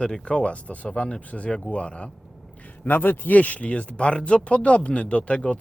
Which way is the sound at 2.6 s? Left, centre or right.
Left.